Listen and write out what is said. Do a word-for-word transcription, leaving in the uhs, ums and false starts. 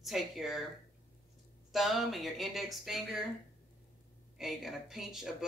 Take your thumb and your index finger and you're gonna pinch above.